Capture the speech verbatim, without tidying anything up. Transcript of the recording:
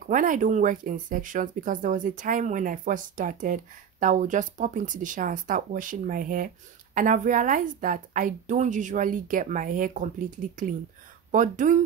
When I don't work in sections, because there was a time when I first started that I would just pop into the shower and start washing my hair, and I've realized that I don't usually get my hair completely clean, but doing